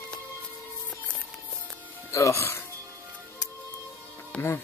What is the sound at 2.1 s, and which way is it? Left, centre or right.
Speech, left.